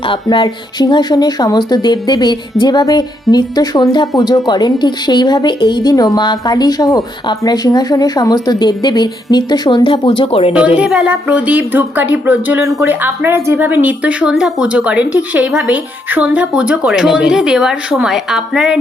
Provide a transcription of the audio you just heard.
আপনার সিংহাসনের সমস্ত দেবদেবীর যেভাবে নিত্য সন্ধ্যা পুজো করেন, ঠিক সেইভাবে এই দিনও মা কালী সহ আপনার সিংহাসনের সমস্ত দেবদেবীর নিত্য সন্ধ্যা পুজো করে নেবেন। সন্ধেবেলা প্রদীপ ধূপকাঠি প্রজ্বলন করে আপনারা যেভাবে নিত্য সন্ধ্যা পুজো করেন, ঠিক সেইভাবেই সন্ধ্যা পুজো করে নেবেন। সন্ধে দেওয়ার সময় আপনারা